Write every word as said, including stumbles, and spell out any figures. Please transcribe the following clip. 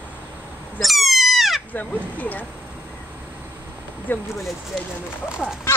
Зовут, зовут Кея. Идем гулять, Диану. Опа!